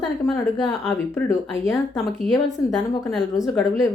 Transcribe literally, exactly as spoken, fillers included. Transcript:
తనకి మన అడుగా ఆ విప్రుడు, అయ్యా, తమకి ఇయ్యవలసిన ధనం ఒక నెల రోజులు గడువులో.